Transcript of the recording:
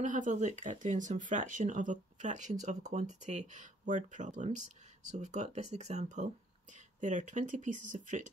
Going to have a look at doing some fractions of a quantity word problems. So we've got this example. There are 20 pieces of fruit.